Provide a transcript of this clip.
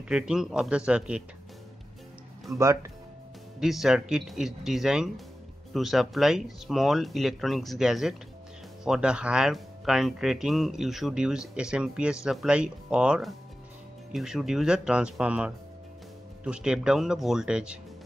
Rating of the circuit. But this circuit is designed to supply small electronics gadget. For the higher current rating, you should use SMPS supply or you should use a transformer to step down the voltage.